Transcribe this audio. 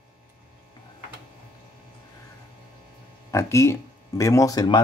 Aquí vemos el